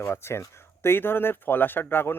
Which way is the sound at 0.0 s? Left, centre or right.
Left.